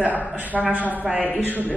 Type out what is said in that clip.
Schwangerschaft war ja eh schon